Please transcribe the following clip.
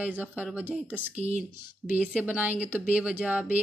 ज़फ़र, वजह तस्कीन। बे से बनाएंगे तो बेवजह, बे।